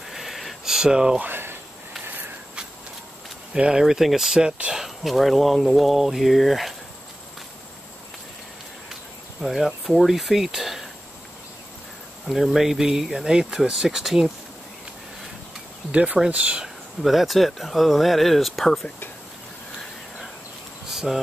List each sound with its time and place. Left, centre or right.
0.1 s a sound: centre
1.3 s a sound: right
2.0 s walk: right
3.5 s speech: centre
3.8 s speech: centre
4.8 s speech: centre
9.4 s speech: centre
12.3 s speech: centre
15.9 s speech: right
16.6 s speech: centre
20.9 s a sound: centre